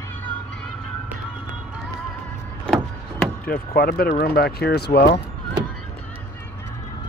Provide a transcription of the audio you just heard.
Do have quite a bit of room back here as well.